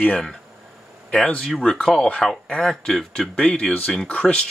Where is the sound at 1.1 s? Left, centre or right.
Centre.